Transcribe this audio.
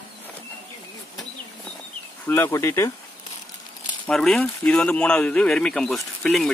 ஃபுல்லாக கொட்டிட்டு மறுபடியும் இது வந்து மூணாவது இது vermi compost filling.